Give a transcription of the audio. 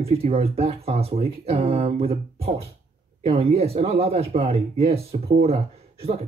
50 rows back last week with a pot going, yes, and I love Ash Barty, yes, supporter. She's like a